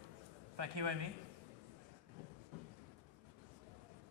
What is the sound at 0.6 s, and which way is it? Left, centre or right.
Speech, right.